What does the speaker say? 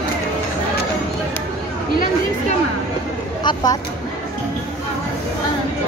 Ilang drinks ka, ma? Apat.